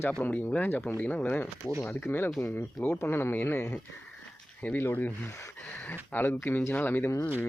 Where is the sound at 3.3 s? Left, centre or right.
Left.